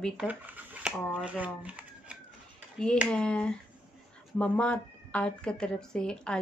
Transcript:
अभी तक। और ये है ममाअर्थ का तरफ से।